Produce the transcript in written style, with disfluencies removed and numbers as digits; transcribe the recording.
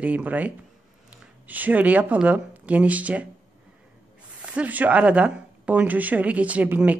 Burayı. Şöyle yapalım genişçe. Sırf şu aradan boncuğu şöyle geçirebilmek.